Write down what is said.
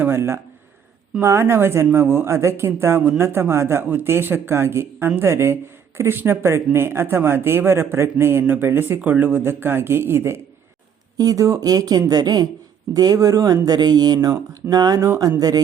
ಮಾನವ ಜನ್ಮವು ಅದಕ್ಕಿಂತ ಉನ್ನತವಾದ ಉದ್ದೇಶಕ್ಕಾಗಿ, ಅಂದರೆ ಕೃಷ್ಣ ಪ್ರಜ್ಞೆ ಅಥವಾ ದೇವರ ಪ್ರಜ್ಞೆಯನ್ನು ಬೆಳೆಸಿಕೊಳ್ಳುವುದಕ್ಕಾಗಿ ಇದೆ. ಇದು ಏಕೆಂದರೆ ದೇವರು ಅಂದರೆ ಏನು, ನಾನು ಅಂದರೆ.